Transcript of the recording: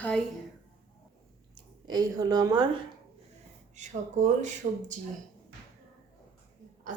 খাই। এই হলো আমার সকল সবজি।